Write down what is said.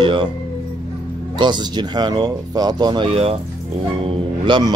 اياه، قاصص جنحانه، فاعطانا اياه ولما.